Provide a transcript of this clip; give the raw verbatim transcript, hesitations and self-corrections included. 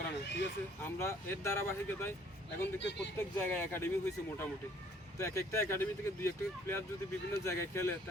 ঠিক আছে, আমরা এর ধারাবাহিকতায় এখন দেখতে প্রত্যেক জায়গায় একাডেমি হয়েছে মোটামুটি। তো এক একটা একাডেমি থেকে দুই একটা প্লেয়ার যদি বিভিন্ন জায়গায় খেলে।